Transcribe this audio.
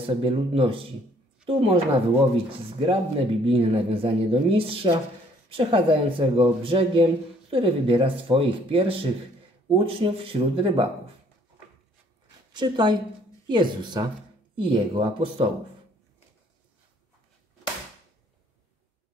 Sobie ludności. Tu można wyłowić zgrabne biblijne nawiązanie do mistrza przechadzającego brzegiem, który wybiera swoich pierwszych uczniów wśród rybaków. Czytaj Jezusa i jego apostołów.